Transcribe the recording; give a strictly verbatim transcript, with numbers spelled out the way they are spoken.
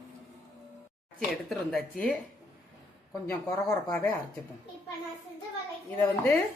அரைச்சி எடுத்துட்டு வந்தாச்சு. கொஞ்சம் கொர கொரப்பாகவே அரைச்சிப்போம். இதை வந்து.